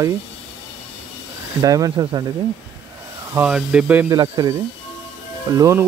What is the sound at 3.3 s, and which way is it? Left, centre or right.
Speech, centre.